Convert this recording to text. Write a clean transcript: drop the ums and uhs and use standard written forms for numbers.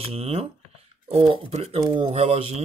O reloginho.